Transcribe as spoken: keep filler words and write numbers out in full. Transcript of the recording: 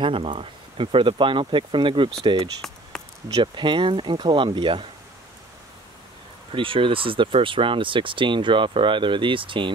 Panama. And for the final pick from the group stage, Japan and Colombia. Pretty sure this is the first round of sixteen draw for either of these teams.